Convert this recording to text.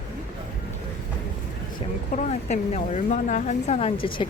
지금 코로나 때문에 얼마나 한산한지 제.